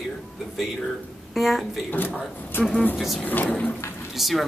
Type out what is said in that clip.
The Vader invader part. You see what I'm